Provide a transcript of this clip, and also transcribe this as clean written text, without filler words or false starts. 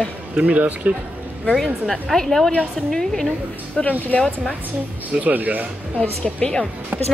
Det er mit også kig. Very internet. Ej, laver de også det nye endnu? Ved du, om de laver til Max nu? Det tror jeg, de gør. Ej, det skal jeg bede om. Hvis